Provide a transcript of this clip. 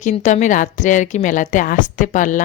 কিন্তু আমি রাত্রে আর কি মেলাতে আসতে পারলাম।